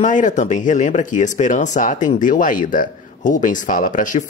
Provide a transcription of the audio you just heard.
Mayra também relembra que Esperança atendeu Aida. Rubens fala para Chifão.